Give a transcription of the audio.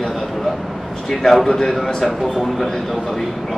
था थोड़ा। Still doubt होते हैं तो मैं सर को फ़ोन कर देता हूँ कभी।